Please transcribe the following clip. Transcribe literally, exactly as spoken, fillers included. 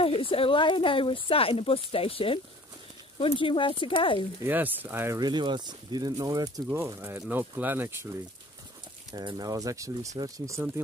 So Lionel was sat in a bus station wondering where to go. Yes, I really was didn't know where to go. I had no plan actually. And I was actually searching something.